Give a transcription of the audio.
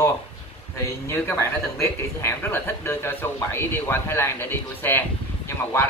Thì như các bạn đã từng biết, kỹ sư Hãm rất là thích đưa cho Su 7 đi qua Thái Lan để đi đua xe. Nhưng mà qua